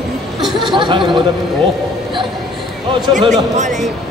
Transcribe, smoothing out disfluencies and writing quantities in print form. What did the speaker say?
我睇你冇得我，我出去啦。愛你。